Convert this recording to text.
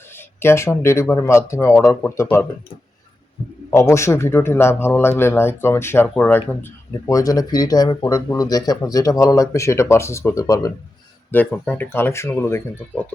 Cash on ডেলিভারির মাধ্যমে order করতে পারবেন। অবশ্যই ভিডিওটি ভালো লাগলে like, comment, share করে রাখবেন। প্রয়োজনে ফ্রি টাইমে প্রোডাক্টগুলো দেখে আপনার যেটা ভালো লাগবে সেটা পারচেস করতে পারবেন। দেখুন প্যান্টের কালেকশনগুলো দেখেন তো কত।